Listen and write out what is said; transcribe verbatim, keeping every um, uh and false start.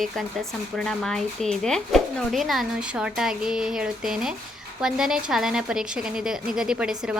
ಬೇಕಂತ ಸಂಪೂರ್ಣ ಮಾಹಿತಿ ಇದೆ. ನೋಡಿ, ನಾನು ಶಾರ್ಟಾಗಿ ಹೇಳುತ್ತೇನೆ. ಒಂದನೇ ಚಾಲನಾ ಪರೀಕ್ಷೆಗೆ ನಿಗದಿಪಡಿಸಿರುವ.